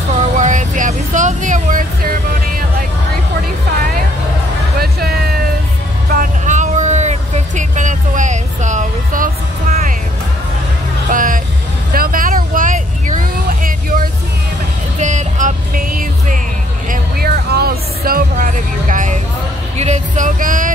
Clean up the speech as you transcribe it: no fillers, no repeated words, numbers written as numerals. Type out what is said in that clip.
For awards, yeah, we still have the award ceremony at like 3:45, which is about an hour and 15 minutes away, so we still have some time. But no matter what, you and your team did amazing, and we are all so proud of you guys. You did so good.